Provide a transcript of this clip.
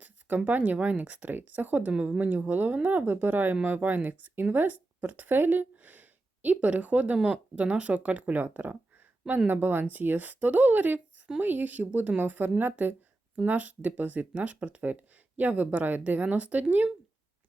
в компанії Winex Trade. Заходимо в меню "Головна", вибираємо Winex Invest, портфелі і переходимо до нашого калькулятора. У мене на балансі є 100 доларів, ми їх і будемо оформляти в наш депозит, наш портфель. Я вибираю 90 днів.